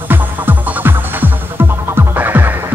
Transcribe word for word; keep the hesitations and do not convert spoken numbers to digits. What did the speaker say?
(no speech)